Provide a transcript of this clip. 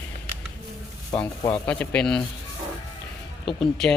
ฝั่งขวาก็จะเป็น ลูกกุญแจ